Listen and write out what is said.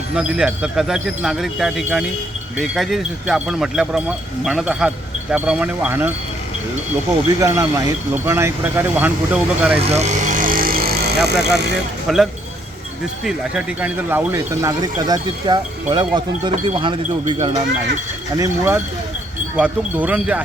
सूचना दिल्या तर कदाचित नागरिक त्या ठिकाणी बेकायदेशीर आपण म्हणत आहात त्याप्रमाणे वाहनं लोक उभी करणार नाहीत. लोकांना एक प्रकारे वाहन कुठं उभं करायचं या प्रकारचे फलक दिसतील अशा ठिकाणी जर लावले तर नागरिक कदाचित त्या फलक वाचून तरी ती वाहनं तिथे उभी करणार नाही. आणि मुळात वाहतूक धोरण जे आहे.